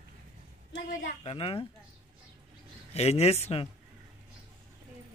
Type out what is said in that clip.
ఏం చేస్తున్నావు?